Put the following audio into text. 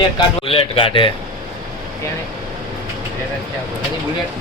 Bullet કાઢે. Bullet.